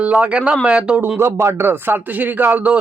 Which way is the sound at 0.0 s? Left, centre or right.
Centre.